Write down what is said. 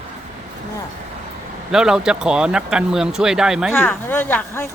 เนี่ย แล้วเราจะขอนักการเมืองช่วยได้ไหม ค่ะก็อยากให้